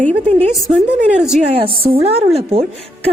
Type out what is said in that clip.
ദൈവത്തിന്റെ സ്വന്തം എനർജിയായ സോളാർ ഉള്ളപ്പോൾ.